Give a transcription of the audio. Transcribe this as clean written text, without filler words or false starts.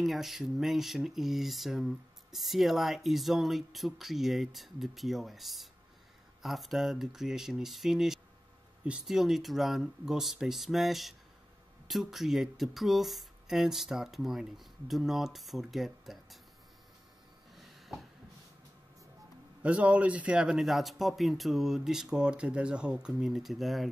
I should mention is CLI is only to create the POS. After the creation is finished, you still need to run GoSpace Mesh to create the proof and start mining. Do not forget that. As always, if you have any doubts, pop into Discord. There's a whole community there.